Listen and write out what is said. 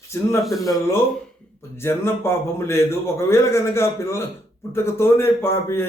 చిన్న పిల్లల్లో జన్మ పాపము లేదు. ఒకవేళ కనుక పిల్లల పుట్టుకతోనే పాపి.